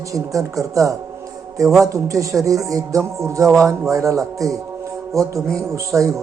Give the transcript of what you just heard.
चिंतन करता तेव्हा तुमचे शरीर एकदम ऊर्जावान व्हायला लागते व तुम्ही उत्साही होता.